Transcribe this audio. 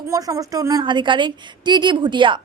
সমষ্টি উন্নয়ন আধিকারিক টিডি ভুটিয়া।